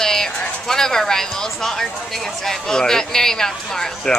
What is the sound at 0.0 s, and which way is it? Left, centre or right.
Speech, centre.